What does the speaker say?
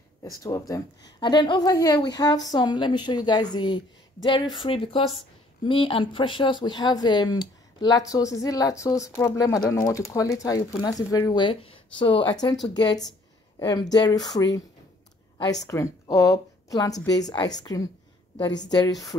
There's two of them. And then over here we have some, let me show you guys the dairy free, because me and Precious, we have lactose. Is it lactose problem? I don't know what to call it, how you pronounce it very well. So I tend to get dairy free ice cream or plant-based ice cream that is dairy free.